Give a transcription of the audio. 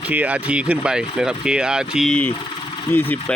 KRT ขึ้นไปนะครับ KRT 28